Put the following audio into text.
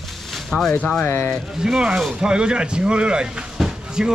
草虾，草虾。 1000块来有，草虾阁遮1000块了来，1000块。